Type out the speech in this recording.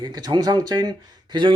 그러니까 정상적인 개정.